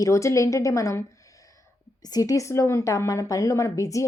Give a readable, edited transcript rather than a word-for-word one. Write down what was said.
ఈ రోజుల్లో ఏంటంటే మనం సిటీస్లో ఉంటాం, మన పనిలో మనం బిజీ.